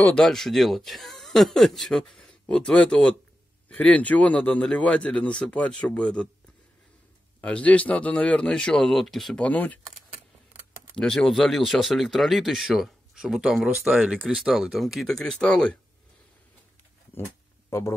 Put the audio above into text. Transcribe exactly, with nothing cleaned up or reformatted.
Что дальше делать? Чё? Вот в эту вот хрень чего надо наливать или насыпать, чтобы этот... А здесь надо, наверное, еще азотки сыпануть. Я себе вот залил сейчас электролит еще, чтобы там растаяли кристаллы. Там какие-то кристаллы. Вот.